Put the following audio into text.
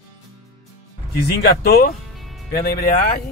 Desengatou, pé na embreagem.